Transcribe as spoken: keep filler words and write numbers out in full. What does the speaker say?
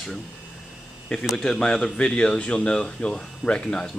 If you looked at my other videos, you'll know, you'll recognize